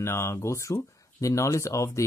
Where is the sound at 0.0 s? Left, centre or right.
Left.